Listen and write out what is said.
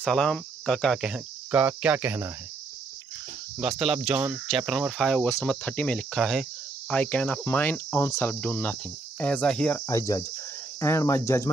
सलाम का क्या कहना है। Gospel of John chapter number 5 verse number 30 में लिखा है, I can of mine own self do nothing, as I hear I judge, and my judgment।